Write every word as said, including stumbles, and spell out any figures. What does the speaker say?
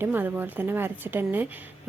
അതുപോലെ തന്നെ വരച്ചിട്ട് തന്നെ.